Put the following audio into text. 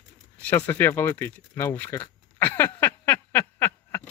Сейчас Софія полетить на ушках.